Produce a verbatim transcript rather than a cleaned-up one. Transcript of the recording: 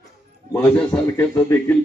माझ्यासारख्याचा देखील.